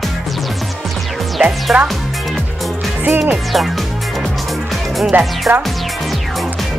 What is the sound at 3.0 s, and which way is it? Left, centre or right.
Speech, right.